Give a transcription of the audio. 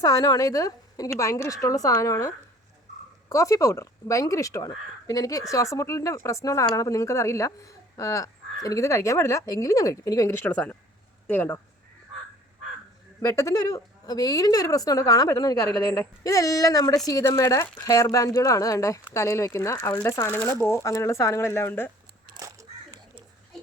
സാധനമാണ് ഇത്. എനിക്ക് ഭയങ്കര ഇഷ്ടമുള്ള സാധനമാണ് കോഫി പൗഡർ, ഭയങ്കര ഇഷ്ടമാണ്. പിന്നെ എനിക്ക് ശ്വാസമുട്ടലിന്റെ പ്രശ്നമുള്ള ആളാണ്, അപ്പോൾ നിങ്ങൾക്കത് അറിയില്ല. എനിക്കിത് കഴിക്കാൻ പാടില്ല, എങ്കിലും ഞാൻ കഴിക്കും. എനിക്ക് ഭയങ്കര ഇഷ്ടമുള്ള സാധനം. ഇതേ കണ്ടോ, വെട്ടത്തിന്റെ ഒരു വെയിലിന്റെ ഒരു പ്രശ്നമുണ്ട്, കാണാൻ പറ്റുന്ന എനിക്കറിയില്ല. അതേണ്ടേ, ഇതെല്ലാം നമ്മുടെ ശീതമ്മയുടെ ഹെയർ ബാൻഡുകളാണ്. വേണ്ടേ, തലയിൽ വെക്കുന്ന അവളുടെ സാധനങ്ങൾ, ബോ അങ്ങനെയുള്ള സാധനങ്ങളെല്ലാം ഉണ്ട്.